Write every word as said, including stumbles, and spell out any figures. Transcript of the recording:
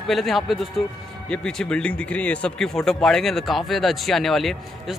पहले तो यहाँ पे दोस्तों ये पीछे बिल्डिंग दिख रही है, ये सबकी फोटो पाड़ेंगे तो काफ़ी ज़्यादा अच्छी आने वाली है। इस।